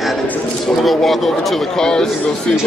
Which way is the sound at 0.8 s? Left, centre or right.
Centre.